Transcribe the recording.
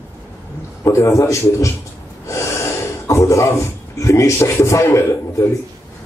אמרתי לה, אז אל תשמעי דרשות. כבוד הרב, למי יש את הכתפיים האלה? אמרתי לה, לי.